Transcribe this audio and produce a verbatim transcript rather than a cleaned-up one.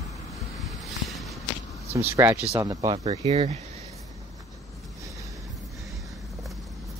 Some scratches on the bumper here.